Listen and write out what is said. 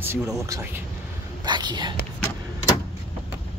See what it looks like back here.